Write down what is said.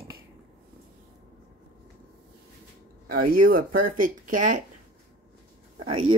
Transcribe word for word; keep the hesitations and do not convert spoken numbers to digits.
Are you a perfect cat? Are you?